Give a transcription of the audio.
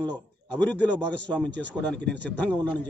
అభివృద్ధిలో భాగస్వామ్యం చేసుకోవడానికి నేను సిద్ధంగా ఉన్నానని.